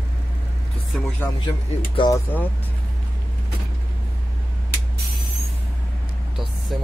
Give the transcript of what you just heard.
To si možná můžeme i ukázat. To si